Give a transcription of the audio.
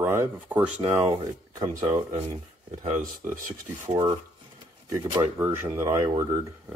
Arrive. Of course, now it comes out and it has the 64 gigabyte version that I ordered.